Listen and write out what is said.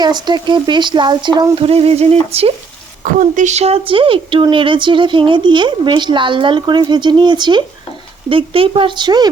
পেঁয়াজটাকে বেশ লালচে রং ধরে ভেজে নিচ্ছি। খুন্তির সাহায্যে একটু নেড়ে চেড়ে ভেঙে দিয়ে বেশ লাল লাল করে ভেজে নিয়েছি। দেখতেই পারছো।